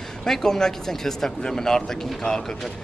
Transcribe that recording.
Մենք կողմնակից ենք հստակ ուրեմն արտաքին քաղաքական։